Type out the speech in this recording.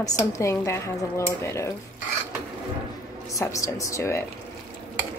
Something that has a little bit of substance to it.